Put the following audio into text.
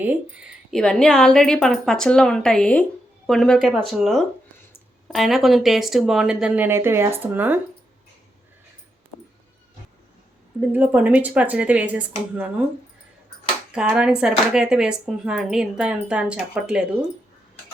ఇవన్నీ ఆల్రెడీ మనకు పచ్చళ్ళలో ఉంటాయి, పండుమిరపకాయ పచ్చళ్ళలో. అయినా కొంచెం టేస్ట్ బాగుండిద్దని నేనైతే వేస్తున్నా. ఇందులో పండుమిర్చి పచ్చడి అయితే వేసేసుకుంటున్నాను. కారానికి సరిపడగా అయితే వేసుకుంటున్నాను అండి, ఇంత ఎంత అని చెప్పట్లేదు.